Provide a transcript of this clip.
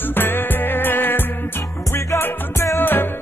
Stand. We got to tell them.